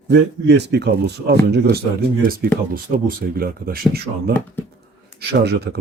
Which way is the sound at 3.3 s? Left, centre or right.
Right.